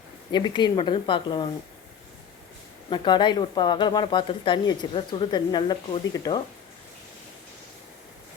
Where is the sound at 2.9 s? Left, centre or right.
Centre.